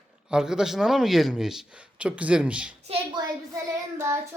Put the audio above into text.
Arkadaşın ana mı gelmiş? Çok güzelmiş. Şey, bu elbiselerin daha çok.